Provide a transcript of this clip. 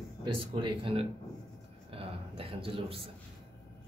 Press করে এখানে দেখেন জ্বলে উঠছে।